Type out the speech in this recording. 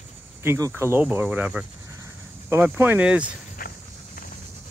Ginkgo biloba or whatever. But my point is,